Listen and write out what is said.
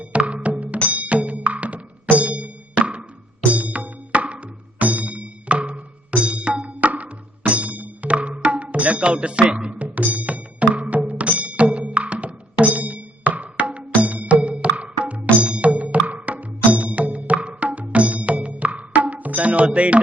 လက်ကောက်တစ်ဆင့်။ စံတော်သိန်း။